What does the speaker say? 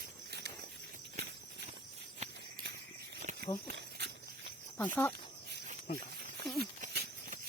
Oh. Bangka. Bangka.